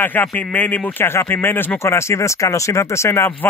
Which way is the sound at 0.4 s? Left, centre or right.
Left.